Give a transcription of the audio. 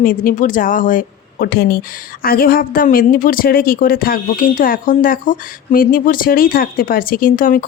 মেদিনীপুর যাওয়া হয়ে ওঠেনি। আগে ভাবতাম মেদিনীপুর ছেড়ে কী করে থাকবো, কিন্তু এখন দেখো মেদিনীপুর ছেড়েই থাকতে পারছি। কিন্তু আমি।